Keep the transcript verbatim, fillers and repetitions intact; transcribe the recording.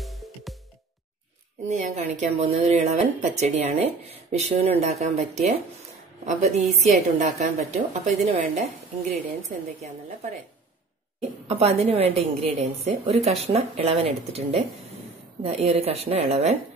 ഇന്ന് ഞാൻ കാണിക്കാൻ പോകുന്നത് ഒരു ഇളവൻ പച്ചടിയാണ്. വിഷുവിന് ഉണ്ടാക്കാൻ പറ്റിയ, അപ്പോൾ ഇത് ഈസി ആയിട്ട് ഉണ്ടാക്കാൻ പറ്റും. അപ്പോൾ ഇതിന് വേണ്ട ഇൻഗ്രീഡിയൻസ് എന്തൊക്കെയാണെന്നുള്ള പറയാം. അപ്പോൾ അതിന് വേണ്ട ഇൻഗ്രീഡിയൻസ്, ഒരു കഷ്ണം ഇളവൻ എടുത്തിട്ടുണ്ട്. ഈ ഒരു കഷ്ണം ഇളവൻ.